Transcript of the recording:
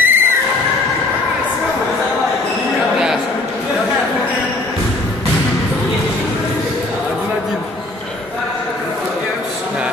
Да. 1-1. Да.